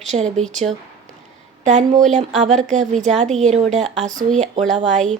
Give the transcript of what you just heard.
ലഭിച്ചു. തന്മൂലം അവർക്ക് വിജാതീയരോട് അസൂയ ഉളവായി.